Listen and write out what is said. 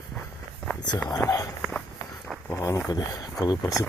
І це гарно. Погано, коли просипається.